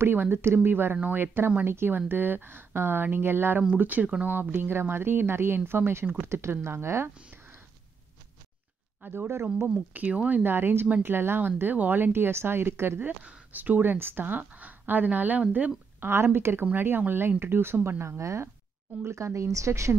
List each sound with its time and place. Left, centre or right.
0.0 s speech: right
9.1 s speech: right
9.9 s speech: right
13.0 s speech: right
16.0 s speech: right